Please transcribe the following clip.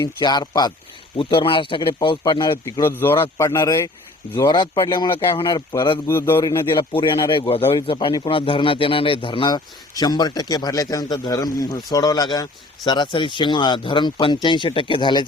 4, 5 उत्तर महाराष्ट्राकडे पाऊस पडणार आहे, तिकडं जोरात पडणार आहे. जोरात पडल्यामुळे काय होणार? परत गोदावरी नदीला पूर येणार आहे. गोदावरीचं पाणी पुन्हा धरणात येणार आहे. धरणं 100% भरल्याच्यानंतर धरण सोडावं लागेल. सरासरी धरण 85% झाल्याच्या.